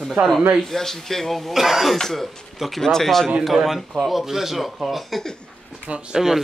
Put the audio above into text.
Charlie Mace. He actually came on my day, sir. Documentation. Come on. What a pleasure. Everyone's.